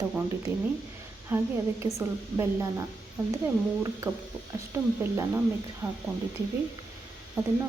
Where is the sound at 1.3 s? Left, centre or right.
Centre.